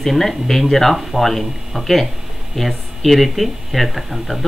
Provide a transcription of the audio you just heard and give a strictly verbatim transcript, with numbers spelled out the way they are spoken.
In danger of falling. Okay, yes, ಈ ರೀತಿ ಹೇಳ್ತಕ್ಕಂಥದ್ದು.